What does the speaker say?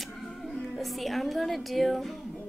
Let's see, I'm gonna do.